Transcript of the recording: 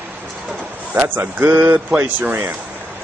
That's a good place you're in.